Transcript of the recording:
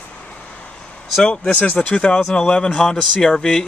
So this is the 2011 Honda CR-V.